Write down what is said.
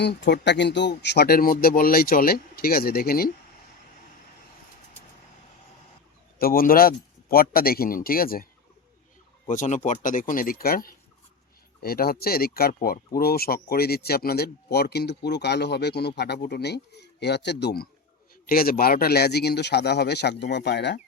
ঠোঁটটা কিন্তু শর্টের মধ্যে বললেই চলে, ঠিক আছে, দেখে নিন। তো বন্ধুরা পরটা দেখে নিন, ঠিক আছে, গোছানো পরটা দেখুন এদিককার, এটা হচ্ছে এদিককার পর, পুরো শখ করে দিচ্ছি আপনাদের। পর কিন্তু পুরো কালো হবে, কোনো ফাটাফুটো নেই। এ হচ্ছে দুম, ঠিক আছে। 12টা ল্যাজই কিন্তু সাদা হবে শাকদুমা পায়রা।